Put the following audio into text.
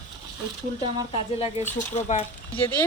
এই ফুলটা আমার কাজে লাগে শুক্রবার যেদিন।